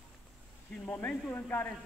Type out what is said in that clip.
Și în momentul în care